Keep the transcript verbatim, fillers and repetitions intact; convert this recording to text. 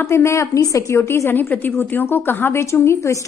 पे मैं अपनी सिक्योरिटीज यानी प्रतिभूतियों को कहाँ बेचूंगी, तो।